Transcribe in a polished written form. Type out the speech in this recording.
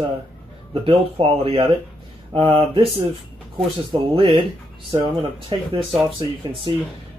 The build quality of it. This, of course, is the lid. So I'm going to take this off so you can see.